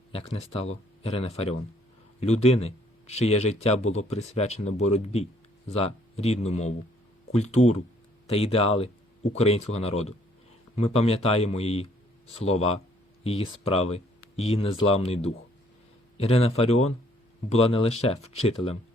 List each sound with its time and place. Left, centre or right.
0.1 s speech: centre